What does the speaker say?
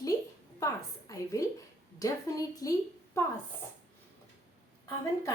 Pass. I will definitely pass. അവൻ.